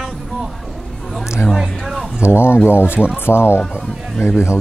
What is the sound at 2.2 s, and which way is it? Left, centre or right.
Speech, left.